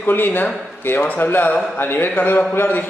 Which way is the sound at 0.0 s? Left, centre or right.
Left.